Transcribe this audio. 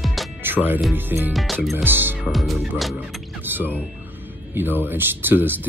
tried anything to mess her little brother up. So, you know, and she, to this